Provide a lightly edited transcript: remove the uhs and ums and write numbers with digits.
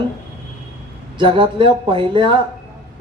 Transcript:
जगातल्या पहिल्या.